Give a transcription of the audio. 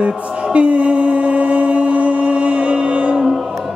In.